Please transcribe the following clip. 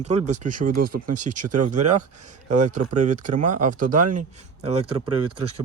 Контроль, безключовий доступ на всіх чотирьох дверях, електропривід керма, автодальній, електропривід кришки.